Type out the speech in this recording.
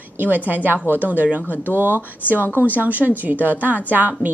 因为参加活动的人很多，希望共襄盛举的大家。